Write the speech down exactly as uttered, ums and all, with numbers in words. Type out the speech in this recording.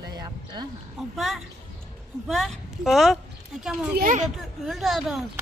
Opa, opa. Hop. Akam orqada o'ldi adom.